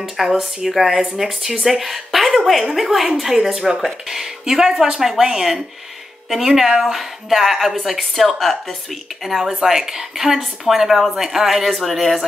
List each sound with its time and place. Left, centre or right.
0.3 s a woman's voice: centre